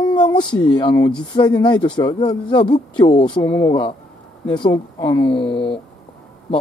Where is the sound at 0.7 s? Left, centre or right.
Centre.